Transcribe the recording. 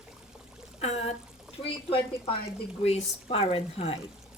At 325 degrees Fahrenheit.